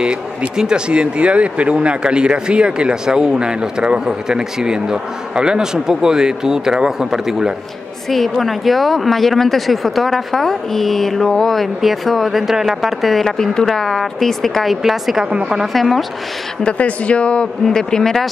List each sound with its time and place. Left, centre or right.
0.0 s speech: right
8.1 s speech: centre
14.8 s a woman's voice: centre
15.7 s speech: centre
16.6 s speech: left
17.6 s speech: centre